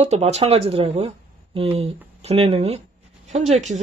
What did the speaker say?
이것도 마찬가지더라고요. 이 분해능이 현재 기술.